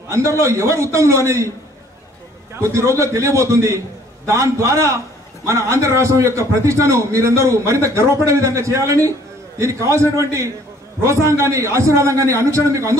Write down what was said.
అందరిలో ఎవరు ఉత్తములు అనేది కొద్ది రోజుల్లో తెలియబోతుంది. దాని ద్వారా మన ఆంధ్ర రాష్ట్రం యొక్క ప్రతిష్టను మీరందరూ మరింత గర్వపడే విధంగా చేయాలని, దీనికి కావాల్సినటువంటి ప్రోత్సాహం కానీ ఆశీర్వాదం కానీ అనుక్షణం మీకు.